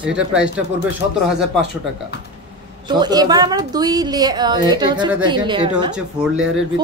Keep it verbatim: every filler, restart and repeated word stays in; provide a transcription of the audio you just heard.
এটা প্রাইসটা পড়বে সতেরো হাজার পাঁচশো টাকা। তো এবার আমরা দুই এটা হচ্ছে দেখেন, এটা হচ্ছে ফোর লেয়ারের।